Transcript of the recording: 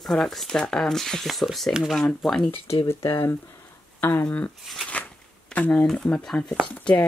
Products that are just sort of sitting around, what I need to do with them, and then my plan for today.